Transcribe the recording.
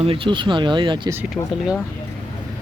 మీరు చూస్తున్నారు కదా, ఇది వచ్చేసి టోటల్గా.